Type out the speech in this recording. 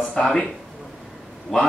Stavit.